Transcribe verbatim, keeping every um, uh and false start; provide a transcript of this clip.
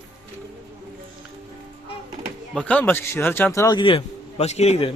Bakalım başka şey. Hadi çantanı al gidelim. Başka yere gidelim.